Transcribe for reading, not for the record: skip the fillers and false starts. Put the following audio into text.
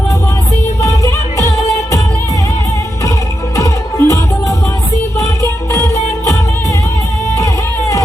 বাঁশি বাজে তালে তালে, মাদল বাঁশি বাজে তালে তালে।